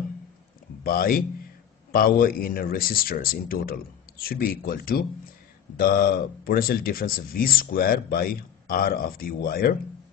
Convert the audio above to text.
by power in resistors in total should be equal to the potential difference V square by R of the wire.